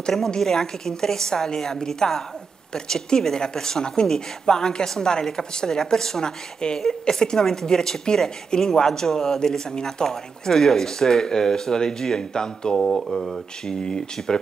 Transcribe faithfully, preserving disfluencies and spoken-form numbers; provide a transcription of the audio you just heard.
Potremmo dire anche che interessa le abilità percettive della persona, quindi va anche a sondare le capacità della persona e effettivamente di recepire il linguaggio dell'esaminatore. Io direi se, eh, se la regia intanto eh, ci, ci prepara.